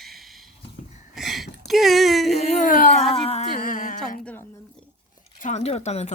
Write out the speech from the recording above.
아직도 정들었는데. 잘 안 들었다면서.